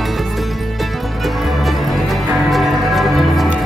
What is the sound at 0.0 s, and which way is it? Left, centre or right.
Music, centre.